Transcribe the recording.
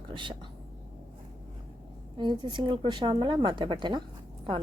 Crochet. ಈ ರೀತಿ single crochet ಆದಮೇಲೆ ಮತ್ತೆ ಬಟ್ಟೆನ.